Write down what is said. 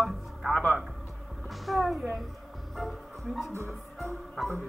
Cala a boca. Ai, ai. 22. Tá.